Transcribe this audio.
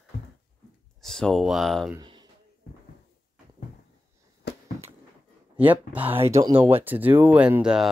So, yep, I don't know what to do, and